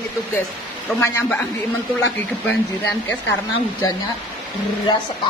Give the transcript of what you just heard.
Itu guys, rumahnya Mbak Anggi Mentu lagi kebanjiran guys karena hujannya deras sekali.